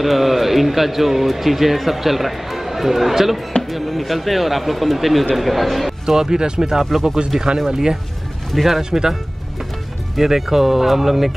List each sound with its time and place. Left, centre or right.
0.0 s a man's voice: centre
6.0 s speech: centre
6.8 s a man's voice: centre
7.3 s speech: right
10.1 s speech: centre